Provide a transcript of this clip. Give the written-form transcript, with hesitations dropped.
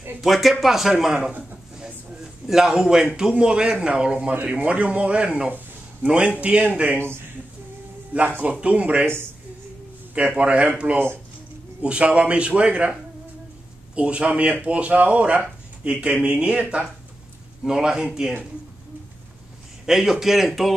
Pues, ¿qué pasa, hermano? La juventud moderna o los matrimonios modernos no entienden las costumbres que, por ejemplo, usaba mi suegra, usa mi esposa ahora y que mi nieta no las entiende. Ellos quieren todo.